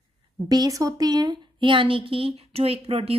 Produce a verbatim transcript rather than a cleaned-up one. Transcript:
Base होते हैं, यानी कि जो एक प्रोड्यूस।